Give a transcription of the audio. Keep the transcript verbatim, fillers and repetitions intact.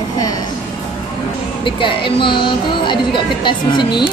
Ha. Dekat Emma tu ada juga kertas macam ni.